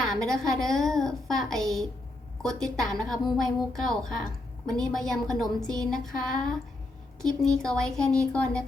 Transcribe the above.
ตามไปเด้อค่ะเด้อฝากไอ้กดติดตามนะคะหมู่ใหม่หมู่เก่าค่ะ วันนี้มายำขนมจีนนะคะ คลิปนี้ก็ไว้แค่นี้ก่อนนะคะ